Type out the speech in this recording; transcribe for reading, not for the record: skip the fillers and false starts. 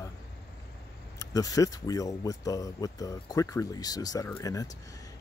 fifth wheel with the quick releases that are in it.